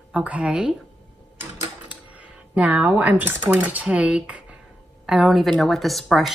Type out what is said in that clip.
Okay. Now I'm just going to take, I don't even know what this brush